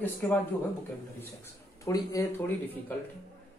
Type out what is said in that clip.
इसके बाद जो है वोकैबुलरी सेक्शन, थोड़ी डिफिकल्ट है।